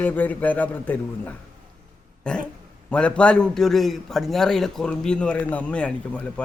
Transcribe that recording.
പേര് പേരാമ്പ്ര തെരുവുന്ന. മുലപ്പാൽ ഊട്ടിയൊരു പടിഞ്ഞാറയിലെ കുറുമ്പി എന്ന് പറയുന്ന അമ്മയാണ് എനിക്ക് മുലപ്പാൽ.